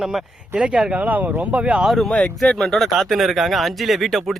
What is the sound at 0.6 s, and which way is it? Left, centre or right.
Speech, right.